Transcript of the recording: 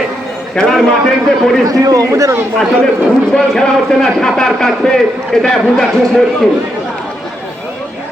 খেলার মাঠের যে পরিস্থিতি, আসলে ফুটবল খেলা হচ্ছে না সাঁতার কাটছে, এটা বোঝা খুব মুশকিল।